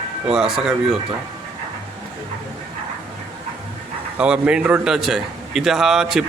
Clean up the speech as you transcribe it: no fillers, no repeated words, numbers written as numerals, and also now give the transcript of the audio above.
बघा, असा काय व्ह्यू होता. हा बघा, main road touch आहे इथे. हा चिप.